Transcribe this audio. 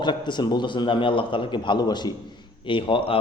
রাখতেছেন, বলতেছেন যে আমি আল্লাহ তাআলাকে ভালোবাসি, এই।